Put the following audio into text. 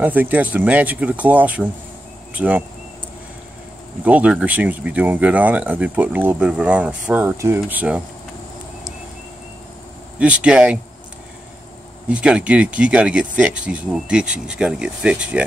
I think that's the magic of the colostrum. So, Golddigger seems to be doing good on it. I've been putting a little bit of it on her fur too. So, this guy, he's got to get it. He got to get fixed. These little Dixies got to get fixed yet.